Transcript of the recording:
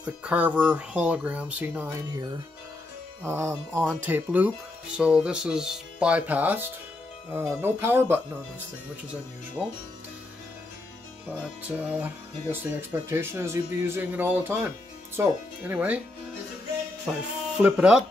The Carver Hologram C9 here on tape loop. So this is bypassed. No power button on this thing, which is unusual. But I guess the expectation is you'd be using it all the time. So anyway, if I flip it up,